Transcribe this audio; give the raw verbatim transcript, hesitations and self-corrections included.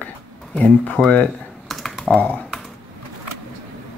Input all.